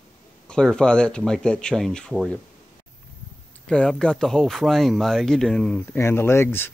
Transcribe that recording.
clarify that to make that change for you. Okay, I've got the whole frame made and the legs.